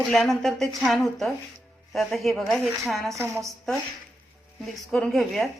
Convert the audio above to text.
मुरल्यानंतर ते छान होतं. तर आता हे बघा, हे छान असं मस्त मिक्स करून घेऊयात.